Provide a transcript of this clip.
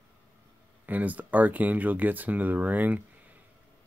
And as the Archangel gets into the ring,